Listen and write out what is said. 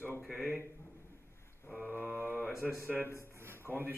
Okay. As I said, condition.